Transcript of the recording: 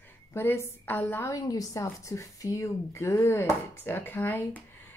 But it's allowing yourself to feel good, okay?